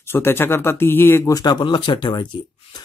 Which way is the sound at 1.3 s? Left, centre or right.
Left.